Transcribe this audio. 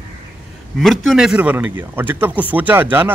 मृत्यु ने फिर वर्ण किया। और जब तक को सोचा जाना।